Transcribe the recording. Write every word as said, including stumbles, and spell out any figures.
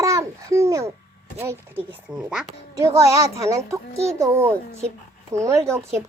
한 명을 그리겠습니다. 그리고요, 저는 토끼도 귀, 동물도 귀엽.